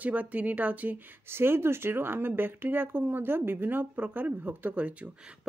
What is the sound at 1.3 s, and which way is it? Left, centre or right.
Speech, right.